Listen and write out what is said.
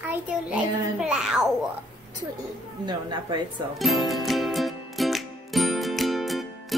I do like flour to eat. No, not by itself.